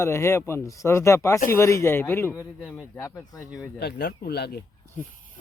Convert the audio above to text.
અરે હે પણ શ્રદ્ધા પાછી વરી જાય પેલું. મેં જાપે જ પાછી વળી જાય. કંઈક નડતું લાગે.